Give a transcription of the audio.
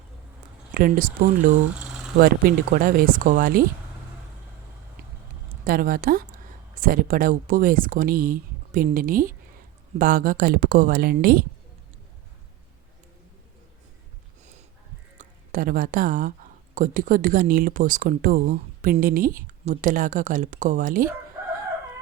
2 స్పూన్లు వరిపిండి కూడా వేసుకోవాలి. తర్వాత సరిపడా ఉప్పు వేసుకొని పిండిని బాగా కలుపుకోవాలండి. తర్వాత కొద్ది కొద్దిగా నీళ్లు పోసుకుంటూ పిండిని ముద్దలాగా కలుపుకోవాలి.